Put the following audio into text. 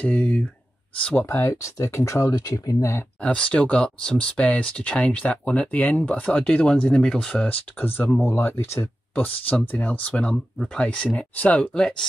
to swap out the controller chip in there. I've still got some spares to change that one at the end, but I thought I'd do the ones in the middle first because I'm more likely to bust something else when I'm replacing it. So let's